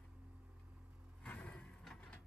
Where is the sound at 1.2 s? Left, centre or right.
Left.